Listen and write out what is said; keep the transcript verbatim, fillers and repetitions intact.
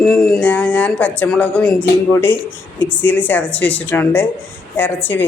ഞാൻ പച്ചമുളകും ഇഞ്ചിയും കൂടി മിക്സിയിൽ ചതച്ച് വെച്ചിട്ടുണ്ട്. ഇറച്ചി.